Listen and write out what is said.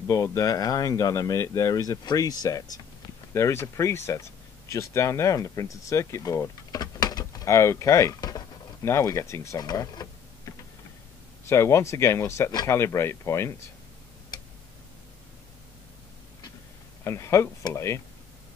Board there. Hang on a minute, there is a preset. There is a preset just down there on the printed circuit board. Okay, now we're getting somewhere. So once again, we'll set the calibrate point, and hopefully